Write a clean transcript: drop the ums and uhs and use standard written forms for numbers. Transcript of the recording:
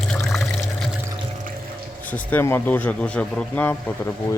Система дуже-дуже брудна, потребує.